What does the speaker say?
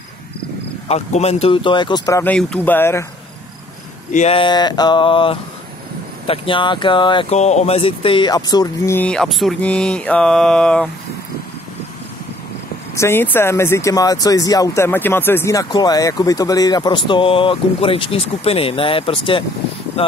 A komentuju to jako správný youtuber, je tak nějak jako omezit ty absurdní třenice mezi těma, co jezdí autem, a těma, co jezdí na kole, jako by to byly naprosto konkurenční skupiny, ne, prostě.